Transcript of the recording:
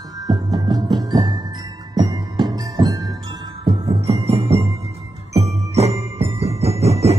(no speech)